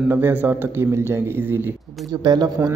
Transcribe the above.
90,000 तक ये मिल जाएंगे इजीली। तो भाई जो पहला फ़ोन।